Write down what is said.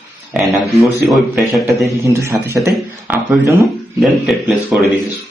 And আমি কি করছি, ওই প্রেশারটা দেখে কিন্তু সাথে সাথে আপের জন্য দেন ট্রেড প্লেস করে দিয়েছি।